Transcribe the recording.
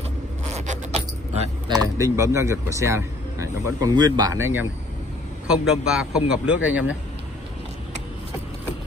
Đấy, đây đinh bấm răng giật của xe này. Đấy, nó vẫn còn nguyên bản đấy anh em này. Không đâm va, không ngập nước anh em nhé.